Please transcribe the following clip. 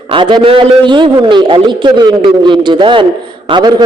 அதனாலேயே உன்னை அழிக்க வேண்டும் என்றுதான் அவர்கள்.